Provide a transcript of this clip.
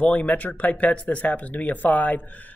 Volumetric pipettes, this happens to be a 5.